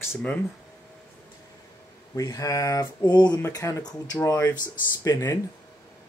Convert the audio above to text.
Maximum. We have all the mechanical drives spinning.